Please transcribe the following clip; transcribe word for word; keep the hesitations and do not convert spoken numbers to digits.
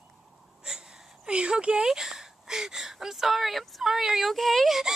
Are you okay? I'm sorry, I'm sorry. Are you okay?